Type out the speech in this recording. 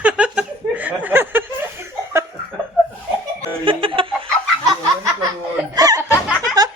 जेवण करून.